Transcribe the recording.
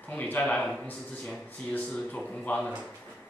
托尼在来我们公司之前，其实是做公关的。